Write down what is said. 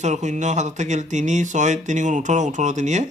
0, হাতত থাকিল 3, 6 3 গুণ 18, 18 তিনিয়ে।